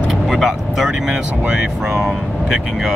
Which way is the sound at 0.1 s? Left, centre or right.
Centre.